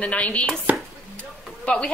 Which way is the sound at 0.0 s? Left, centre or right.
Centre.